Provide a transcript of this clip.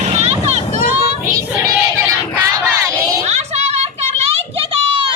మాకొద్దు. ఫిక్స్డ్ వేతనం కావాలి. ఆశా వర్కర్ల ఐక్యత.